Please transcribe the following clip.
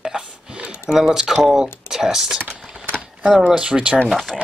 F. And then let's call test. And then let's return nothing.